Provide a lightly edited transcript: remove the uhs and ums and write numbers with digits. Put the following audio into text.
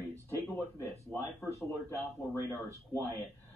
Take a look at this. Live First Alert Doppler radar is quiet.